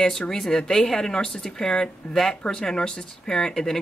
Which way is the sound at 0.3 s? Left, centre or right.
Centre.